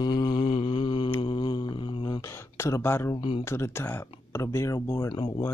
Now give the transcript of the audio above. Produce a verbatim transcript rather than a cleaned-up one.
To the bottom, to the top of the billboard, number one.